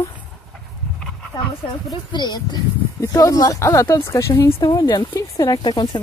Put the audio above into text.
Tá mostrando pro preto. E todos, olha lá, todos os cachorrinhos estão olhando. O que será que tá acontecendo?